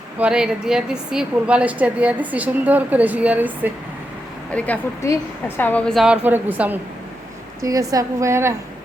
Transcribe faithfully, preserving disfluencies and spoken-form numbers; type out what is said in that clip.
পরে এটা দিয়ে দিচ্ছি, ফুল বালিশটা দিয়ে দিচ্ছি, সুন্দর করে শুয়ে রয়েছে। আর এই কাপড়টি স্বাভাবিক যাওয়ার পরে গুছামু। ঠিক আছে আপু ভাইয়ারা।